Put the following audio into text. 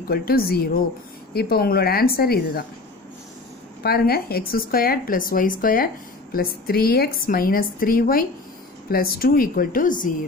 Equal to 0. இப்போ உங்களோட answer இதுதான். பாருங்க, x square plus y square plus 3x minus 3y plus 2 equal to 0.